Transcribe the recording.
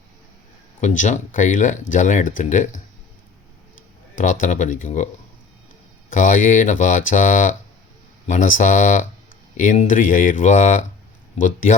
கொஞ்சம் கையில் ஜலம் எடுத்துட்டு பிரார்த்தனை பண்ணிக்கோங்க. காயேன வாச்சா மனசா இந்திரியைர்வா புத்தியா.